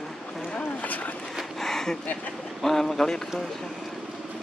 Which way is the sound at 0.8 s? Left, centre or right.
Left.